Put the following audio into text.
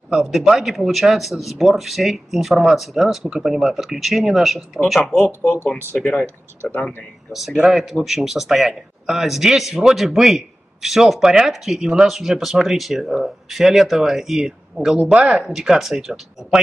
А в дебаге получается сбор всей информации, да, насколько я понимаю, подключение наших. Ну там ок, он собирает какие-то данные. Собирает, в общем, состояние. А здесь вроде бы все в порядке, и у нас уже, посмотрите, фиолетовая и голубая индикация идет. По